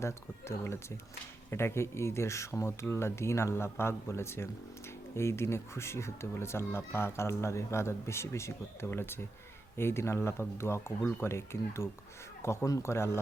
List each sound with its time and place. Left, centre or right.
0.0 s speech: left